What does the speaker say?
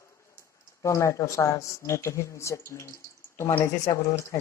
Tomato sauce नाही तर हिरवी चटणी, तुम्हाला ज्याच्याबरोबर खायचं.